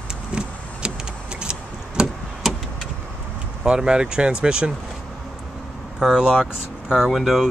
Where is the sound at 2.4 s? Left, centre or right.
Centre.